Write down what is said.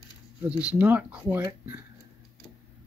Because it's not quite.